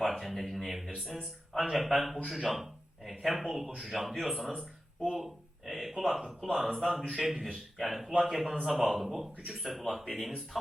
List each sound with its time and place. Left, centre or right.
0.0 s speech: centre
0.9 s speech: centre
1.1 s a man's voice: centre